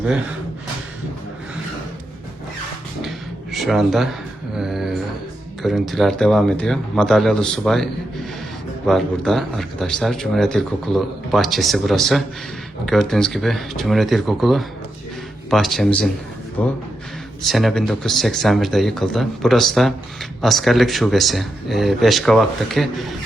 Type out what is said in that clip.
Şu anda görüntüler devam ediyor. Madalyalı subay var burada arkadaşlar. Cumhuriyet İlkokulu bahçesi burası. Gördüğünüz gibi Cumhuriyet İlkokulu bahçemizin bu. Sene 1981'de yıkıldı. Burası da askerlik şubesi. Beşkavak'taki.